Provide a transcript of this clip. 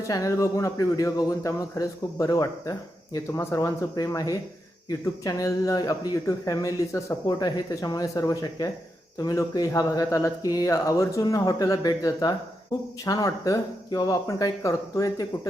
Channel बघून, आपले video बघून, त्यामुळे खरंच खूप बरं वाटतं. हे तुम्हा सर्वांचं प्रेम आहे. यूट्यूब चॅनल, आपली यूट्यूब फॅमिलीचा सपोर्ट आहे, त्याच्यामुळे सर्व शक्य आहे. तुम्ही लोक ह्या भागात आलात की आवर्जून हॉटेलला भेट देता, खूप छान वाटतं की बाबा आपण काय करतोय ते कुठं.